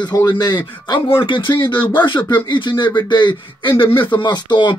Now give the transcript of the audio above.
His holy name. I'm going to continue to worship him each and every day in the midst of my storm.